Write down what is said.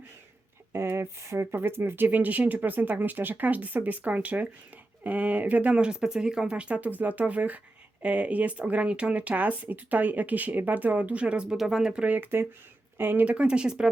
Powiedzmy w 90% myślę, że każdy sobie skończy. Wiadomo, że specyfiką warsztatów zlotowych jest ograniczony czas i tutaj jakieś bardzo duże, rozbudowane projekty nie do końca się sprawdzają.